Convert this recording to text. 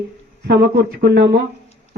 సమకూర్చుకున్నామో.